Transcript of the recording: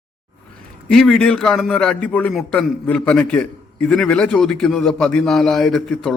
ഈ വീഡിയോയിൽ കാണുന്ന ഒരു അടിപൊളി മുട്ടൻ വിൽപ്പനയ്ക്ക്. ഇതിന് വില ചോദിക്കുന്നത് 14,900.